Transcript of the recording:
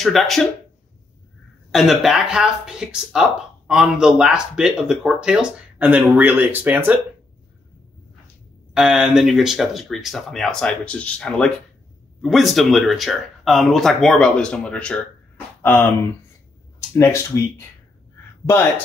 Introduction, and the back half picks up on the last bit of the Court Tales and then really expands it. And then you've just got this Greek stuff on the outside, which is just kind of like wisdom literature. And we'll talk more about wisdom literature next week. But